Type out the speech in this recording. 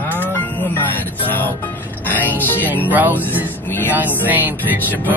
Who am I to talk? I ain't shitting roses. We on the same picture, but.